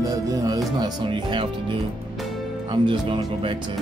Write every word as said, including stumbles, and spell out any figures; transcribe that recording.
That, you know, it's not something you have to do. I'm just gonna go back to.